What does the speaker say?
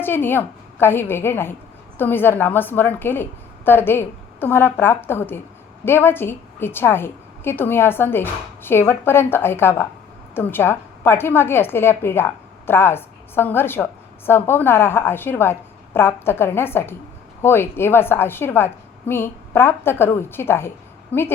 नियम काही वेगळे नाहीत. तुम्ही जर नामस्मरण केले तर देव तुम्हाला प्राप्त होतील. देवाची इच्छा आहे की तुम्ही हा संदेश शेवटपर्यंत ऐकावा. तुमच्या पाठीमागे असलेल्या पीडा, त्रास, संघर्ष संपवणारा हा आशीर्वाद प्राप्त करण्यासाठी. होय, देवाचा आशीर्वाद मी प्राप्त करू इच्छित आहे. मी ते.